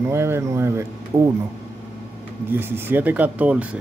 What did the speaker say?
991 1714.